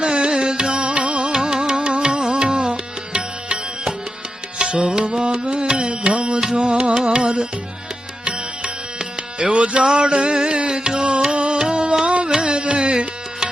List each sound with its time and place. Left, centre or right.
0.0 s music: right
1.3 s music: right